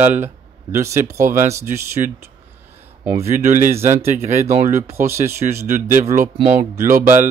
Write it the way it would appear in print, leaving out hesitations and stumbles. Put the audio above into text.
De ces provinces du Sud en vue de les intégrer dans le processus de développement global.